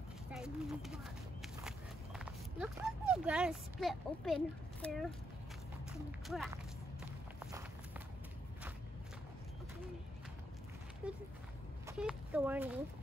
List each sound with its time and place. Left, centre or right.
0.3 s speech: centre
1.6 s horse: centre
4.8 s speech: centre
11.0 s speech: centre